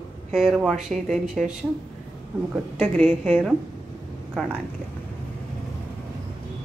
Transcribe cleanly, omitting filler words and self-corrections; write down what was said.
Hair wash ചെയ്തതിന് ശേഷം നമുക്കൊറ്റ grey ഹെയറും കാണാനില്ല.